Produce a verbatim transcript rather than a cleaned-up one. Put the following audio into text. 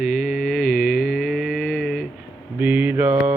বীর।